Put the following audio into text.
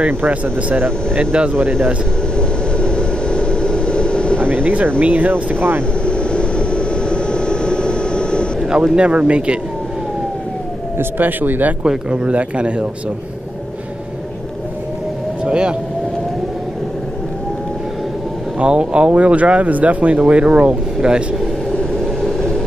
Impressed at the setup. It does what it does. I mean, these are mean hills to climb. I would never make it, especially that quick over that kind of hill. So yeah. All-wheel drive is definitely the way to roll, guys.